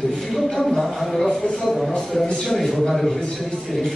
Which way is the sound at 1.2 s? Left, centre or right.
Centre.